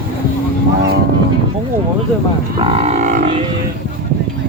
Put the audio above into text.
ผมหูผมไม่ซื้อมา